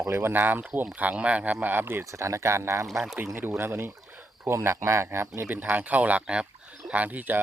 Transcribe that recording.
บอกเลยว่าน้ำท่วมขังมากครับ มาอัปเดตสถานการณ์น้ำบ้านปิงให้ดูนะตอนนี้ท่วมหนักมากนะครับ นี่เป็นทางเข้าหลักนะครับ ทางที่จะ